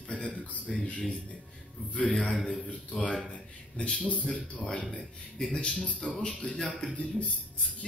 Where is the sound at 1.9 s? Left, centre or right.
Left.